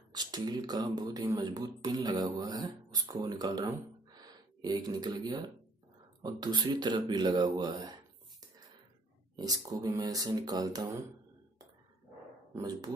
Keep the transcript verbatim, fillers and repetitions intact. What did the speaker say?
Steel का बहुत ही मजबूत पिन लगा हुआ है, उसको निकाल रहा हूँ। एक निकल गया और दूसरी तरफ भी लगा हुआ है, इसको भी मैं ऐसे निकालता हूँ। मजबूत।